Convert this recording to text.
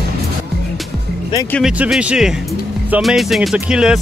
Thank you, Mitsubishi. It's amazing. It's a keyless.